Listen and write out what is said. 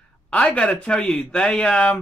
I gotta tell you, they